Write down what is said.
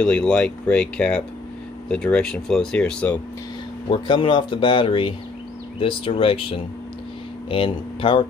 Really light gray cap, the direction flows here. So we're coming off the battery this direction, and power.